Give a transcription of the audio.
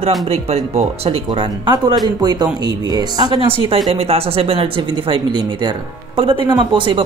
Drum brake pa rin po sa likuran. At wala din po itong ABS. Ang kanyang seat height ay may taas sa 775 mm. Pagdating naman po sa iba